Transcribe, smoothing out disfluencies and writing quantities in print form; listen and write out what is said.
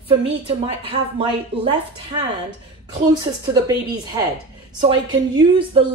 For me to have my left hand closest to the baby's head. So I can use the